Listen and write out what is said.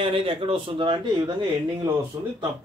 అనేది ఎక్కడ వస్తుందా అంటే ఈ విధంగా ఎండింగ్లో వస్తుంది, తప్పు.